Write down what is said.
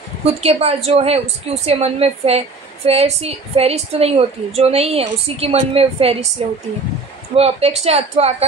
खुद के पास जो है उसकी उसे मन में फेहरिस्त नहीं होती, जो नहीं है उसी की मन में फेहरिस्त होती है। वह अपेक्षा अथवा।